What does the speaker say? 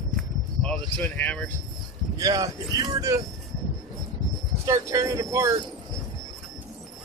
All the twin hammers. Yeah, if you were to start tearing it apart,